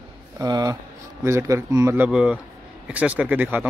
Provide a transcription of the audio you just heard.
Visit कर, मतलब access करके दिखाता हूँ।